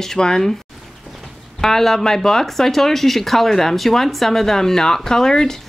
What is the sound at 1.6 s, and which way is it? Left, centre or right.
Speech, centre.